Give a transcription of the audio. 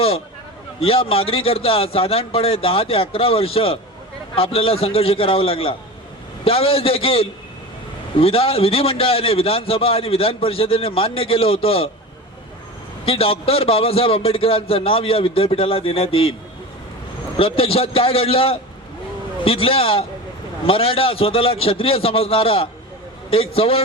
या मागणीकरता साधारणपणे 10 ते 11 वर्ष आपल्याला संघर्ष करावा लागला. त्यावेळेस देखील विधिमंडळाने, विधानसभा आणि विधान परिषदेने मान्य केलं होतं की डॉक्टर बाबासाहेब आंबेडकरांचं नाव या विद्यापीठाला देण्यात येईल. प्रत्यक्षात काय घडलं? तिथल्या मराठा, स्वतःला क्षत्रिय समजणारा एक चवळ.